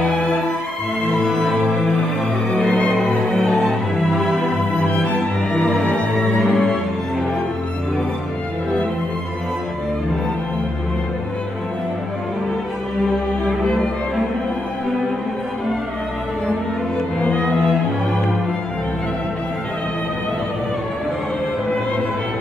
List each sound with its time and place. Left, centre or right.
1.4 s music: centre
2.5 s music: centre
2.9 s music: centre
4.9 s music: left
5.8 s music: centre
17.2 s music: centre